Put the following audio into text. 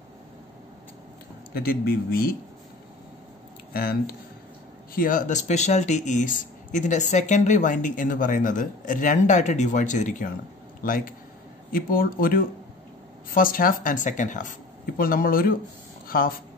Let it be V. And here the speciality is ഇതിന്റെ secondary winding എന്ന് പറയുന്നത് രണ്ടായിട്ട് ഡിവൈഡ് ചെയ്തിരിക്കുകയാണ്. ലൈക്ക് ഇപ്പോൾ ഒരു first half and second half. ഇപ്പോൾ നമ്മളൊരു ഹാഫ്.